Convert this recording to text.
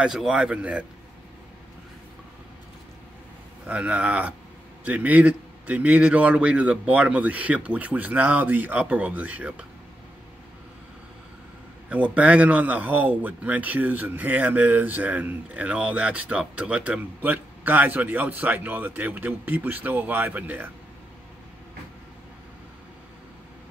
Alive in there. And they made it all the way to the bottom of the ship, which was now the upper of the ship. And we're banging on the hull with wrenches and hammers and all that stuff to let guys on the outside know that there were people still alive in there.